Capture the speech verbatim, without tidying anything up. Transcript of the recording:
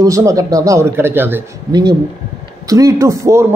வருஷமாக கட்டினார்னா அவருக்கு கிடைக்காது. நீங்கள் three to four.